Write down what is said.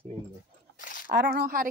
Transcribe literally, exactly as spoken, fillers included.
I don't know how to.